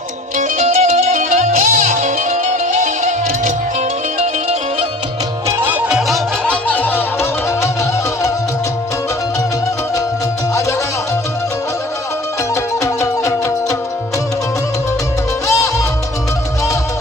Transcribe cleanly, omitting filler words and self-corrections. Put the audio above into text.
આ જગા.